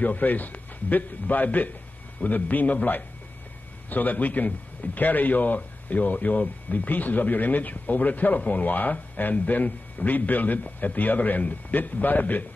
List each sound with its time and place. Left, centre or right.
0.0 s a man's voice: left